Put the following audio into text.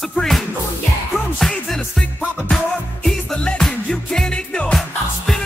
Supreme. Chrome shades and a slick pompadour. He's the legend you can't ignore. Spinning.